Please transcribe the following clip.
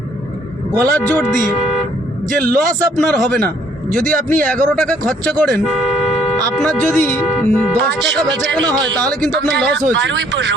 গলার জোর দিয়ে যে লস আপনার হবে না। যদি আপনি 11 টাকা খরচা করেন, আপনার যদি 10 টাকা বেচাকেনা হয় তাহলে কিন্তু আপনার লস হয়েছে।